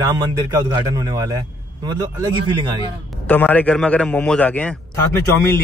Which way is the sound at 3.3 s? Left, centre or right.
Centre.